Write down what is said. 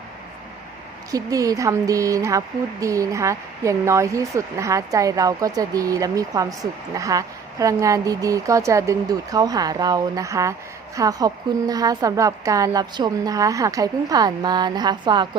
คิดดีทำดีนะคะ พูดดีนะคะ อย่างน้อยที่สุดนะคะ ใจเราก็จะดีและมีความสุขนะคะ พลังงานดีๆ ก็จะดึงดูดเข้าหาเรานะคะ ค่ะขอบคุณนะคะสำหรับการรับชมนะคะ หากใครเพิ่งผ่านมานะคะ ฝากกด